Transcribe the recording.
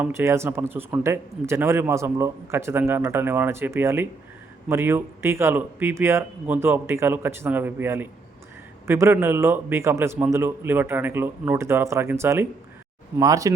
చేయాల్సిన పని చూసుకుంటే జనవరి మాసంలో ఖచ్చితంగా నట్టల నివారణ చేపియాలి. మరియు టీకాలు PPR, గొంతు వాపు టీకాలు ఖచ్చితంగా వేపియాలి. ఫిబ్రవరి నెలలో బి కాంప్లెక్స్ మందులు, లివర్ టానిక్లు నోటి ద్వారా త్రాగించాలి. మార్చి.